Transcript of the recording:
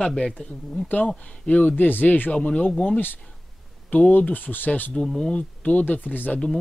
Aberta. Então, eu desejo ao Manuel Gomes todo o sucesso do mundo, toda a felicidade do mundo.